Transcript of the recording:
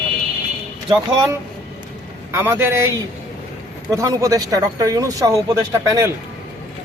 যখন আমাদের এই প্রধান উপদেষ্টা ডক্টর ইউনূস সহ উপদেষ্টা প্যানেল।